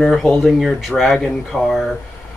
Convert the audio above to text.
Holding your dragon car.